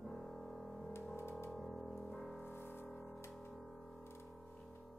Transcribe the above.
(no speech)